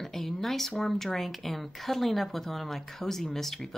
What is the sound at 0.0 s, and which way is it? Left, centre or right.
Speech, centre.